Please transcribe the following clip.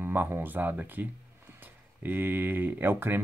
Marronzada aqui. E é o creme.